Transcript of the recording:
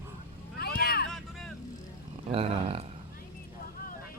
Nah.